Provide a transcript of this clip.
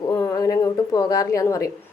അങ്ങനെ അങ്ങോട്ടും പോകാറില്ല എന്ന് പറയും.